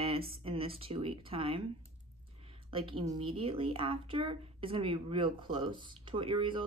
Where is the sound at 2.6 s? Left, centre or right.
Centre.